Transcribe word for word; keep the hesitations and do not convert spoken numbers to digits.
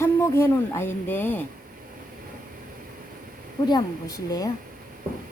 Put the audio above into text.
삽목해 놓은 아이인데 뿌리 한번 보실래요?